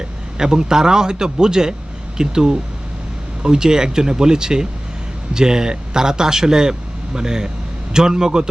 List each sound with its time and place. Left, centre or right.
0.3 s a man's voice: centre